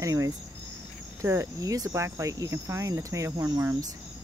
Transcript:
Anyways, to use the black light, you can find the tomato hornworms.